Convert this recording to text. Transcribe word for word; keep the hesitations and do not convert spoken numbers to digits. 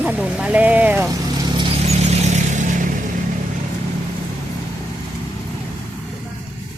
ถนนมาแล้ว